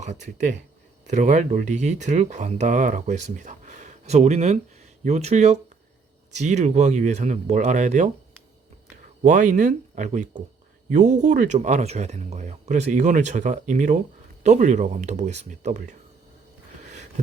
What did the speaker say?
같을 때 들어갈 논리 게이트를 구한다라고 했습니다. 그래서 우리는 요 출력 G를 구하기 위해서는 뭘 알아야 돼요? Y는 알고 있고 요거를 좀 알아줘야 되는 거예요. 그래서 이거를 제가 임의로 W라고 한번 더 보겠습니다. W.